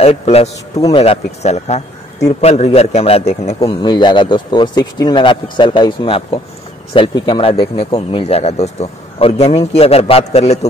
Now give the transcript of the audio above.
8 + 2 megapixel का triple rear camera देखने को मिल जाएगा दोस्तों। और 16 मेगापिक्सल का इसमें आपको सेल्फी कैमरा देखने को मिल जाएगा दोस्तों। और गेमिंग की अगर बात कर ले तो।